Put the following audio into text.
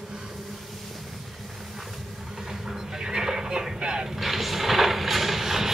Roger, closing fast.